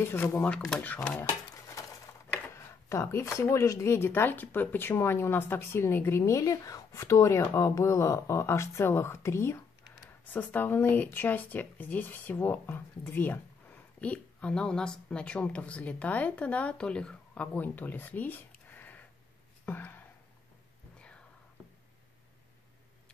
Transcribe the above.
Здесь уже бумажка большая. Так, и всего лишь две детальки, почему они у нас так сильно и гремели. В Торе было аж целых три составные части, здесь всего две. И она у нас на чем-то взлетает, да, то ли огонь, то ли слизь.